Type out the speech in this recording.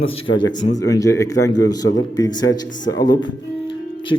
Nasıl çıkaracaksınız? Önce ekran görüntüsü alıp bilgisayar çıktısı alıp.